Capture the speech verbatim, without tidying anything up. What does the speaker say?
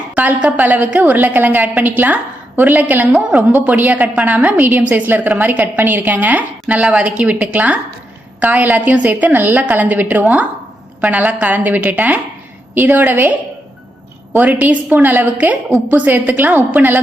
கால் cup அளவுக்கு உருளைக்கிழங்கு add பண்ணிக்கலாம். உருளைக்கிழங்கும் ரொம்ப பொடியாக கட் பண்ணாமல் மீடியம் சைஸில் இருக்கிற மாதிரி கட் பண்ணியிருக்கேங்க. நல்லா வதக்கி விட்டுக்கலாம். காய் எல்லாத்தையும் சேர்த்து நல்லா கலந்து விட்டுருவோம். இப்போ நல்லா கலந்து விட்டுட்டேன். இதோடவே ஒரு டீஸ்பூன் அளவுக்கு உப்பு சேர்த்துக்கலாம். உப்பு நல்லா.